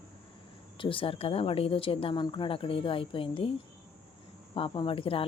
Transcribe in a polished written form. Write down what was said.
చూసారు కదా, వాడు ఏదో చేద్దాం అనుకున్నాడు, అక్కడ ఏదో అయిపోయింది. పాపం వాడికి.